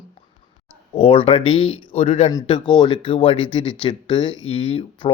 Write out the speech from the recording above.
Already ഒരു 2 കോലുക്ക് വഴി തിരിച്ചിട്ട് ഈ.